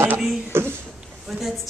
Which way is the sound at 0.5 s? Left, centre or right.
Right.